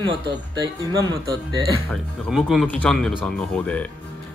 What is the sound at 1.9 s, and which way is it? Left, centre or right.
Speech, centre.